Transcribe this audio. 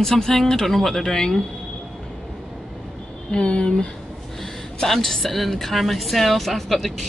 Something, I don't know what they're doing. But I'm just sitting in the car myself. I've got the